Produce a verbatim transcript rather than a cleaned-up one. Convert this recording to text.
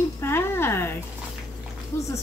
Bag. Who's this?